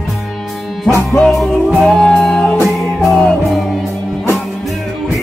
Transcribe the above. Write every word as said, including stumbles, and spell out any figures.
Top of the world we know.